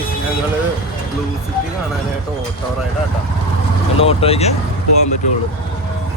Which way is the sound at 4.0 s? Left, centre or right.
Centre.